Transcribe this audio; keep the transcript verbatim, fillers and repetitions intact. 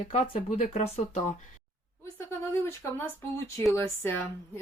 Яка це буде красота. Ось така наливочка в нас получилася.